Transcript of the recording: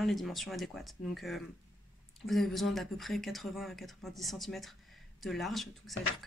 Les dimensions adéquates. Donc vous avez besoin d'à peu près 80 à 90 cm de large, donc ça veut dire